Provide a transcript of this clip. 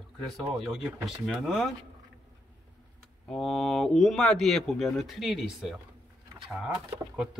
그래서 여기 보시면은 5마디에 보면은 트릴이 있어요. 자, 그것도.